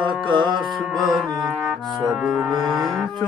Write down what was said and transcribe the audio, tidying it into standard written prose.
Akashvani শ্রবণে।